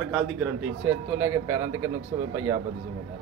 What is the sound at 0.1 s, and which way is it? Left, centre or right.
A man's voice, centre.